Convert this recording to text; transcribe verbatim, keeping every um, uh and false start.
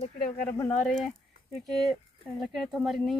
लकड़ी वगैरह बना रहे हैं क्योंकि लकड़ी तो हमारी नहीं।